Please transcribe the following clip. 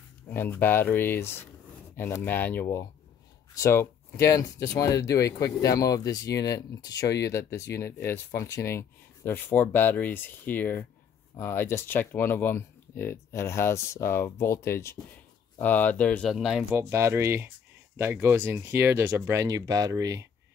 And batteries and a manual. So again, just wanted to do a quick demo of this unit and to show you that this unit is functioning. There's 4 batteries here. I just checked one of them. It has voltage. There's a 9-volt battery that goes in here. There's a brand new battery.